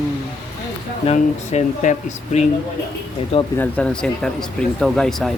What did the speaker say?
Ng center spring. Ito, pinalitan ng center spring to guys ha.